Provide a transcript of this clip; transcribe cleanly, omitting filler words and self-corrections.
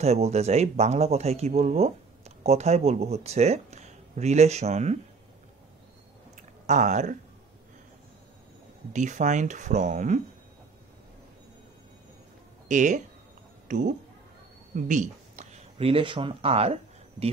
কথায় বলতে চাই, বাংলা কথায় কি বলবো? কথায় বলবো হচ্ছে relation R defined from A to B. Relation R.